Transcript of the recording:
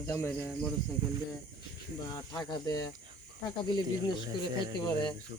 জামাইরে motor cycle দেয় বা টাকা দেয়, টাকা দিলে বিজনেস করে খাইতে পারে।